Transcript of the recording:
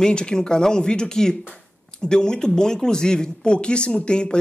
Aqui no canal, um vídeo que deu muito bom, inclusive, em pouquíssimo tempo.